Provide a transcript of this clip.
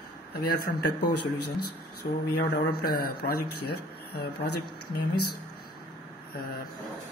We are from TechPower Solutions. So we have developed a project here. Project name is